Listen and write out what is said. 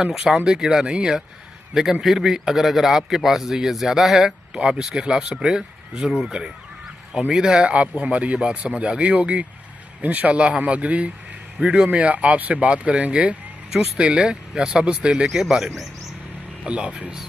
नुकसानदेह कीड़ा नहीं है, लेकिन फिर भी अगर आपके पास ये ज़्यादा है तो आप इसके ख़िलाफ़ स्प्रे ज़रूर करें। उम्मीद है आपको हमारी ये बात समझ आ गई होगी। इंशाअल्लाह हम अगली वीडियो में आपसे बात करेंगे चुस्त तेले या सब्ज़ तेले के बारे में। अल्लाह हाफिज़।